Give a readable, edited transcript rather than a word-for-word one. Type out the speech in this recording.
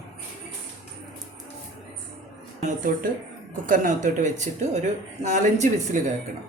കുക്കറിനകത്തോട്ട് വെച്ചിട്ട് ഒരു 4-5 വിസിൽ കേൾക്കണം.